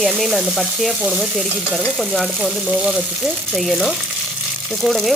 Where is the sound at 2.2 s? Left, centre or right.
Centre.